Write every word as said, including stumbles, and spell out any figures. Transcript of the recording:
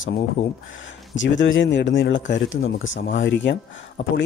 സമൂഹവും ജീവിത വിജയം നേടുന്നതിനുള്ള കരുത്തും നമുക്ക് സമാഹരിക്കാം. അപ്പോൾ.